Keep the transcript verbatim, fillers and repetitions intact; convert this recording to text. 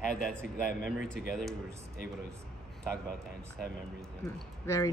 Had that to, that memory together, we were just able to just talk about that and just have memories. And Very.